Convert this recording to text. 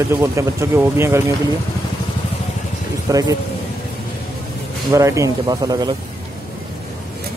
जो बोलते हैं बच्चों के, वो भी हैं गर्मियों के लिए। इस तरह की वैरायटी इनके पास अलग अलग।